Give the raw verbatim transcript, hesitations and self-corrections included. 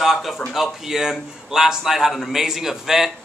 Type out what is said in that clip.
Shaka from L P N. Last night had an amazing event.